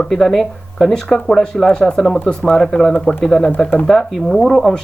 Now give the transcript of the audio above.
ಕೊಟ್ಟಿದ್ದಾನೆ, ಕನಿಷ್ಕ ಕೂಡ ಶಿಲಾಶಾಸನ ಮತ್ತು ಸ್ಮಾರಕಗಳನ್ನು ಕೊಟ್ಟಿದ್ದಾನೆ ಅಂತಕ್ಕಂಥ ಈ ಮೂರು ಅಂಶ.